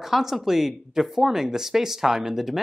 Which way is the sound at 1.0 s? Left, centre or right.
Centre.